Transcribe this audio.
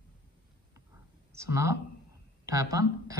So now tap on